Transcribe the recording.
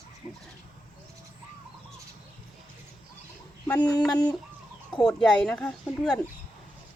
มันโขดใหญ่นะคะเพื่อนๆ